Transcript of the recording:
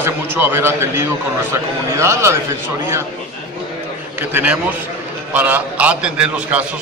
Mucho haber atendido con nuestra comunidad, la defensoría que tenemos para atender los casos.